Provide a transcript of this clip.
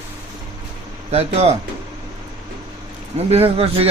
তাই তো আমি বিশ্বাস করছি।